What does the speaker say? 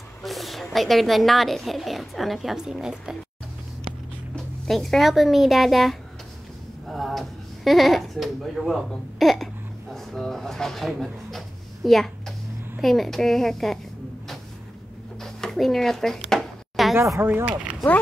Like they're the knotted headbands. I don't know if y'all have seen this, but thanks for helping me, Dada. I have to, but you're welcome. That's my payment. Yeah, payment for your haircut. Cleaner upper. You gotta hurry up. What?